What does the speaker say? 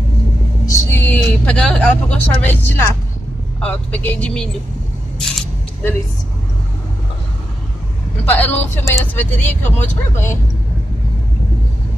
E ela pegou sorvete de nata. Ó, eu peguei de milho. Delícia. Eu não filmei na sorveteria porque eu morro de vergonha.